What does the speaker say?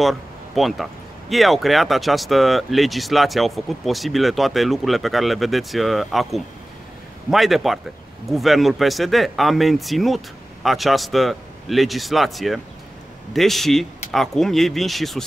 Ponta. Ei au creat această legislație, au făcut posibile toate lucrurile pe care le vedeți acum. Mai departe, guvernul PSD a menținut această legislație, deși acum ei vin și susțin.